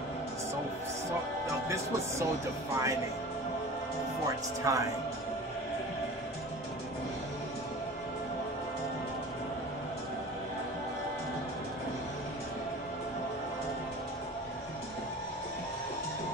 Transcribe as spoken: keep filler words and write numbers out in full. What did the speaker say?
So, so, no, this was so defining for its time.